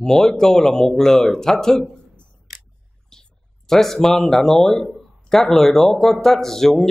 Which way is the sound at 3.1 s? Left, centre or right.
Centre.